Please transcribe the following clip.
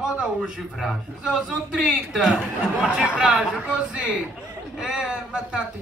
Poda u civraxu, seus in trinta, u civraxu, così. Ma tanti.